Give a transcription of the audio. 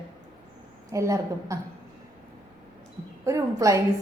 എല്ലാവർക്കും ഒരു ഫ്ലൈങ്.